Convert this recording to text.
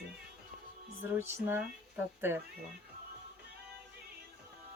Зручна та тепла.